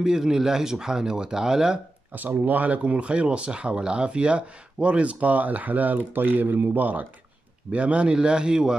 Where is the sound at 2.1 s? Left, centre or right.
Right.